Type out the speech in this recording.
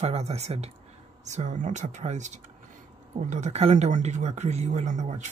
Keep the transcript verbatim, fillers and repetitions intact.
five, as I said, so not surprised. Although the calendar one did work really well on the Watch.